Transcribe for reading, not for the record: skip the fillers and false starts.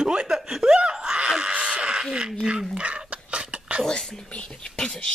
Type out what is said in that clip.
What the? I'm choking you. Listen to me, you piece of.